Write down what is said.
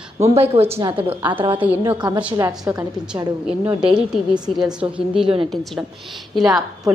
ముంబైకి వచ్చిన అతడు ఆ తర్వాత ఎన్నో కమర్షియల్ యాడ్స్లో కనిపించాడు. ఎన్నో డైలీ టీవీ సీరియల్స్లో హిందీలో నటించడం, ఇలా.